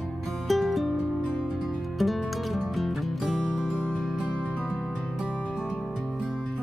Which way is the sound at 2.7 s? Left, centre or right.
Centre.